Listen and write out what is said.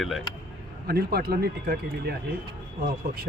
आहे. अनिल पाटलांनी टीका केलेली आहे पक्ष.